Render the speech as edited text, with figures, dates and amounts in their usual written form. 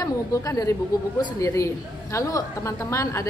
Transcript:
Mengumpulkan dari buku-buku sendiri. Lalu teman-teman ada